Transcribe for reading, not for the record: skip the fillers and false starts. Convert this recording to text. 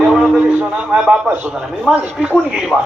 देवळात दिसलो ना, माझ्या बापा सुद्धा नाही, म्हणजे माणसं पिकून गेली.